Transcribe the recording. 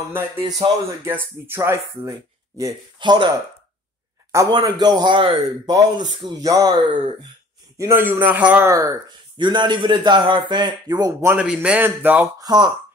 Night. These hoes, I guess, be trifling. Yeah, hold up. I wanna go hard, ball in the schoolyard. You know you're not hard. You're not even a diehard fan. You a wannabe man, though, huh?